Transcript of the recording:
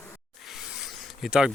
І так,